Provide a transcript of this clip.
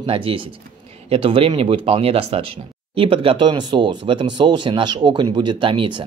На 10. Этого времени будет вполне достаточно. И подготовим соус. В этом соусе наш окунь будет томиться.